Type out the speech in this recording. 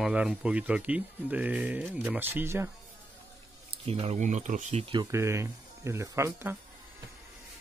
A dar un poquito aquí de masilla y en algún otro sitio que le falta.